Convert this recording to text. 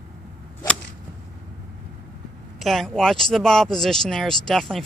Okay, watch the ball position there. It's definitely